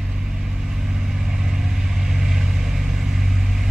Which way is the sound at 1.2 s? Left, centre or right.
Centre.